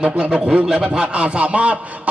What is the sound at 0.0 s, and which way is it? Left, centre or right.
A man's voice, right.